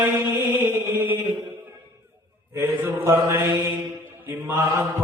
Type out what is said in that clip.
হে Zulkarnain, ইম্মা আন।